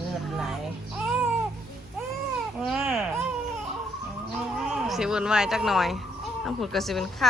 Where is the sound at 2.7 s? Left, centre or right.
Centre.